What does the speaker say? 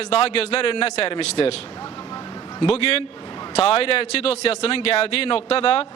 Daha gözler önüne sermiştir. Bugün Tahir Elçi dosyasının geldiği noktada.